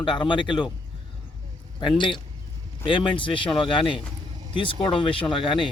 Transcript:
అరమరికలు pending payments విషయంలో కానీ, తీసుకోవడం విషయంలో కానీ.